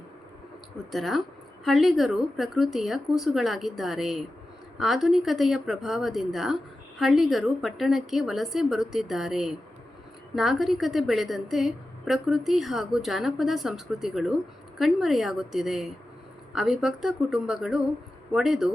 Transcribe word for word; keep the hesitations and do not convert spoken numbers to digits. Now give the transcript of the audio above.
ಉತ್ತರ: ಹಳ್ಳಿಗರು ಪ್ರಕೃತಿಯ ಕೂಸುಗಳಾಗಿದ್ದಾರೆ. ಆಧುನಿಕತೆಯ ಪ್ರಭಾವದಿಂದ ಹಳ್ಳಿಗರು ಪಟ್ಟಣಕ್ಕೆ ವಲಸೆ ಬರುತ್ತಿದ್ದಾರೆ. ನಾಗರಿಕತೆ ಬೆಳೆದಂತೆ ಪ್ರಕೃತಿ ಹಾಗೂ ಜಾನಪದ ಸಂಸ್ಕೃತಿಗಳು ಕಣ್ಮರೆಯಾಗುತ್ತಿದೆ. ಅವಿಭಕ್ತ ಕುಟುಂಬಗಳು ಒಡೆದು.